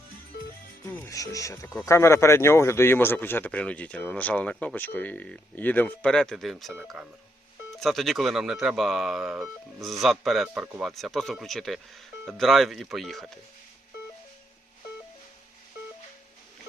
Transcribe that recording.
Що ще таке? Камера переднього огляду, її можна включати принудительно. Нажали на кнопочку і їдемо вперед і дивимося на камеру. Це тоді, коли нам не треба зад-перед паркуватися, а просто включити драйв і поїхати.